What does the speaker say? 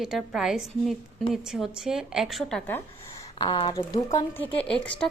এটার প্রাইস নিচ্ছে হচ্ছে 100 টাকা। আর দোকান থেকে এক্সট্রা।